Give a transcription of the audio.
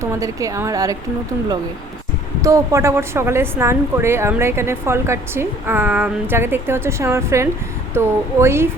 তোমাদেরকে আমার আরেকটি নতুন ব্লগে। তো পটাপট সকালে স্নান করে আমরা এখানে ফল কাটছি। যাকে দেখতে পাচ্ছ সে আমার ফ্রেন্ড। তো ওই।